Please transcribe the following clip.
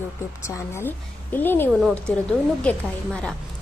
YouTube channel. ಇಲ್ಲಿ ನೀವು ನೋಡ್ತಿರೋದು ನುಗ್ಗೆಕಾಯಿ ಮರ.